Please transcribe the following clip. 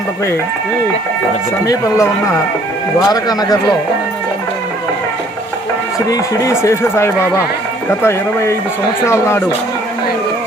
సమీపంలో ఉన్న ద్వారకా నగర్లో శ్రీ షిరిడి శేషసాయి బాబా గత 25 సంవత్సరాల నాడు.